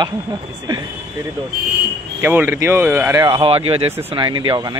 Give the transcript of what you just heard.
तेरी दोस्त क्या बोल रही थी वो? अरे हवा की वजह से सुनाई नहीं दिया होगा ना।